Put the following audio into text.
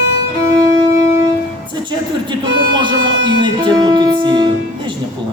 Це четверті, тому можемо і не тягнути цілим. Нижня половина.